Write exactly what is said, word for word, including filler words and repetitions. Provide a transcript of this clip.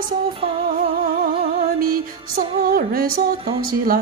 嗦发咪嗦瑞嗦哆西拉。